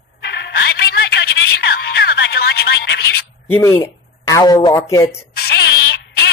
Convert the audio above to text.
I've made my contribution now. I'm about to launch my whatever you You mean our rocket? say.